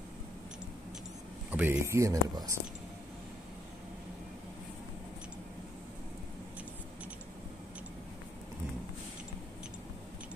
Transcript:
अबे एक ही है मेरे पास।